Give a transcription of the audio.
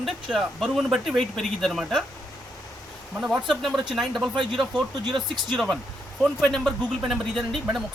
అంటే బరువును బట్టి వెయిట్ పెరిగిద్ది అనమాట. మన వాట్సాప్ నెంబర్ వచ్చి 9550420601. PhonePe number, Google pay number ఇదేనండి మేడం.